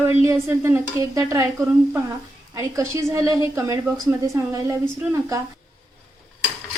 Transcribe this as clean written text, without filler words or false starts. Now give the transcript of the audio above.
आवडली असेल तर नक्की एकदा ट्राय करून पहा आणि कशी झालं हे कमेंट बॉक्समध्ये सांगायला विसरू नका.